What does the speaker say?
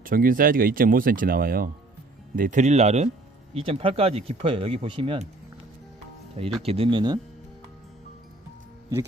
정균 사이즈가 2.5cm 나와요. 근데 드릴날은 2.8까지 깊어요. 여기 보시면 자, 이렇게 넣으면은 이렇게.